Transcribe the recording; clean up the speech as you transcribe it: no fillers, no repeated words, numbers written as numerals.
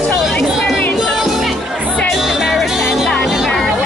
Total experience of South America and Latin America.